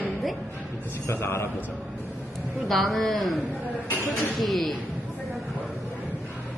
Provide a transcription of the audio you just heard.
근데? 이따 집 가서 알아보자. 그리고 나는 솔직히.